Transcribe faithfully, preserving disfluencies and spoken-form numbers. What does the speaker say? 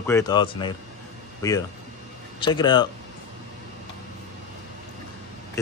Upgrade the alternator. But yeah, check it out.